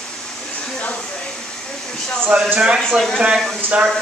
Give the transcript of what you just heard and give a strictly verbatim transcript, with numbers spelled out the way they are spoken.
Celebrate. Where's your Sled and track, sled and track, start.